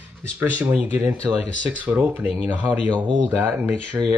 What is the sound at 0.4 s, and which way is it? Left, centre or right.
Speech, right.